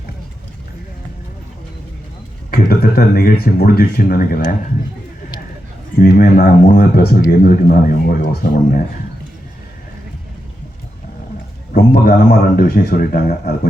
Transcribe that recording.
கிட்டத்தட்ட நிகழ்ச்சி முடிஞ்சிடுச்சுன்னு நினைக்கிறேன். இனிமேல் நான் மூணு பேர் பேசுறதுக்கு என்ன இருக்குன்னு நான் ரொம்ப யோசனை பண்ணேன். ரொம்ப கனமாக ரெண்டு விஷயம் சொல்லிட்டாங்க. அது கொஞ்சம்.